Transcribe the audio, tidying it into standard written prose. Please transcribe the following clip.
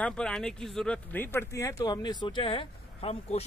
पर आने की जरूरत नहीं पड़ती है, तो हमने सोचा है हम कोशिश।